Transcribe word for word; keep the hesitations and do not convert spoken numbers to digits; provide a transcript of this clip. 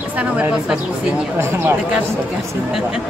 Станало е по-светло синия, да кажем така.